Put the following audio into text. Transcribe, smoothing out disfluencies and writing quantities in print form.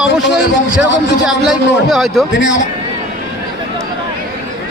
অবশ্যই সেরকম কিছু অ্যাপ্লাই করবে হয়তো। তিনি।